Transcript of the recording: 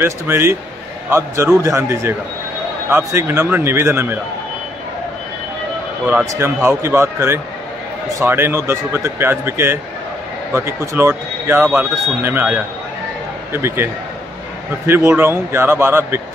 Request मेरी, आप ज़रूर ध्यान दीजिएगा। आपसे एक विनम्र निवेदन है मेरा। और आज के हम भाव की बात करें तो 9.5-10 रुपये तक प्याज बिके है। बाकी कुछ लॉट 11-12 तक सुनने में आया है कि बिके हैं। मैं फिर बोल रहा हूँ, 11-12 बिकते।